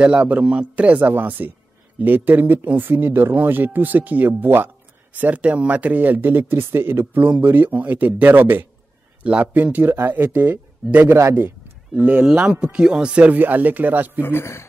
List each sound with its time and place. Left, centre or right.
0.0 s speech: centre
11.1 s a man's voice: right
11.4 s a sound: right
12.3 s speech: centre
14.2 s a man's voice: left